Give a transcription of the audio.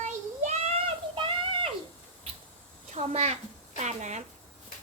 เย้ที่ได้ ชอบมากปลาน้ำ